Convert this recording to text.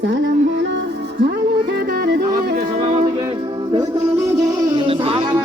সালাম হলো ভালো থাকার দোয়া। প্রথমে যে।